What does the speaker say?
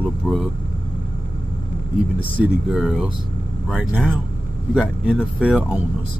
Brooke, even the City Girls. Right now, you got NFL owners.